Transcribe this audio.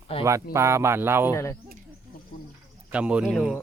วัดป่าบ้านเรา กินอะไร ตำบล ไม่รู้